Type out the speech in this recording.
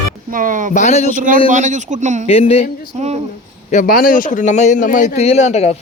బాగానే చూసుకున్నాం, బాగానే చూసుకుంటున్నాం. ఏంది? ఇక బాగానే చూసుకుంటున్నామా? ఏందమ్మా ఇది తీయలే అంట కదా.